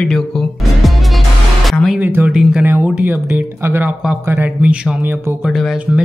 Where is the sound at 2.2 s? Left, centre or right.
Right.